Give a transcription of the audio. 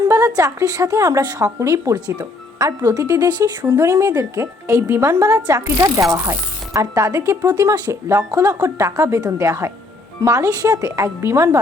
বিমানবালা চাকরির সাথে আমরা সকলেই পরিচিত, আর প্রতিটি দেশেই সুন্দরী মেয়েদেরকে এই বিমানবালা চাকরিটা দেওয়া হয়, আর তাদেরকে প্রতি মাসে লক্ষ লক্ষ টাকা বেতন দেওয়া হয়। মালয়েশিয়াতে এক বিমান।